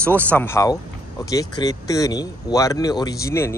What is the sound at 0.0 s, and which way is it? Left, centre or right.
Speech, centre.